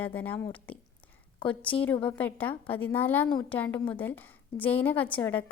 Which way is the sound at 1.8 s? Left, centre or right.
Centre.